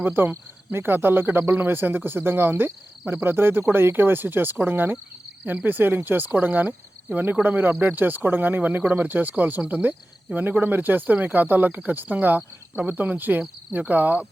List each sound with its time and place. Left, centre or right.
0.0 s speech: right